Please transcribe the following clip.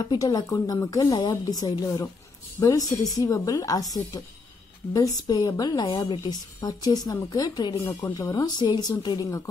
Capital account நமக்கு liability சைடில் வரும். Bills receivable asset, bills payable liabilities. Purchase நமக்கு ட்ரேடிங் அக்கௌண்ட்ல வரும். சேல்ஸும் ட்ரேடிங் அக்கௌண்ட்.